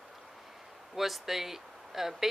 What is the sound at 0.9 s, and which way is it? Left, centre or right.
Speech, centre.